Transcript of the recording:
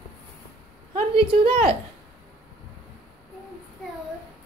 How did he do that?